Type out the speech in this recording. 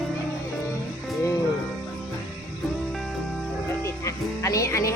นี่ ก็ติดอ่ะอันนี้